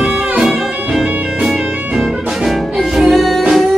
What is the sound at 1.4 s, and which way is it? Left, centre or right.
Music, centre.